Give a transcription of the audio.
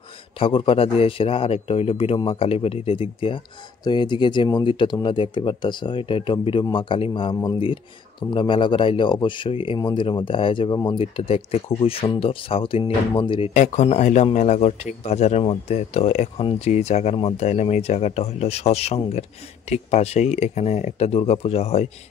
ঠাকুরপাড়া দিয়ে এসে, আর একটা হইলো বীরম্মা কালীবাড়ির এদিক দিয়া। তো এদিকে যে মন্দিরটা তোমরা দেখতে পারতাছো এটা একটা বীরম্মা কালী মা মন্দির। তোমরা মেলাঘর আইলে অবশ্যই এই মন্দিরের মধ্যে আয়া যাবে। মন্দিরটা দেখতে খুবই সুন্দর, সাউথ ইন্ডিয়ান মন্দির। এখন আইলাম মেলাঘর ঠিক বাজারের মধ্যে। তো এখন যে জায়গার মধ্যে আইলাম এই জায়গাটা হইলো সৎসঙ্গের ঠিক পাশেই, এখানে একটা দুর্গাপূজা হয়।